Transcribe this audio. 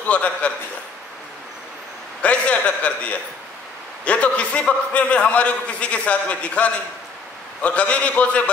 को अटक कर दिया। कैसे अटक कर दिया? ये तो किसी वक्त में हमारे को किसी के साथ में दिखा नहीं और कभी भी कौन से।